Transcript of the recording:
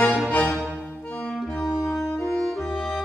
(no speech)